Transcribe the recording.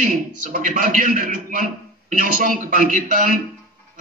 Sebagai bagian dari dukungan menyongsong kebangkitan.